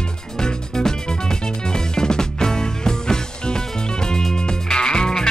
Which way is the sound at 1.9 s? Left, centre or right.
Centre.